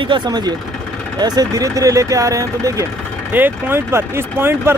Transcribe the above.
तरीका समझिए, ऐसे धीरे धीरे लेके आ रहे हैं। तो देखिए एक पॉइंट पर, इस पॉइंट पर।